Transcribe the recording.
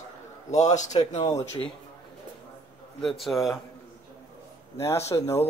Lost technology that NASA no